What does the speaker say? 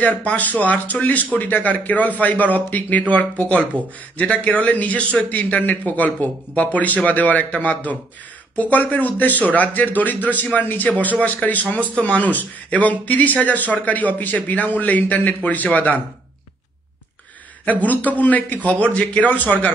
548 কোটি টাকার Kerala fibre optic network প্রকল্প, যেটা কেরলের নিজস্ব একটি ইন্টারনেট প্রকল্প বা পরিষেবা দেওয়ার একটা মাধ্যম। প্রকল্পের উদ্দেশ্য রাজ্যের দরিদ্র সীমার নিচে বসবাসকারী সমস্ত মানুষ এবং 30,000 সরকারি অফিসে বিনামূল্যে ইন্টারনেট পরিষেবা দান। গুরুত্বপূর্ণ একটি খবর যে কেরল সরকার।